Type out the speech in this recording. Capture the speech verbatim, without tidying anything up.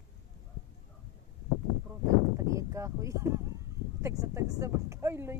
Puro tagiyag kahoy. Tagsa-tagsa magkahoy.